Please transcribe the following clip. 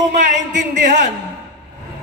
Maintindihan.